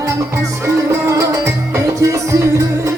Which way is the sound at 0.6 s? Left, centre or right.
Right.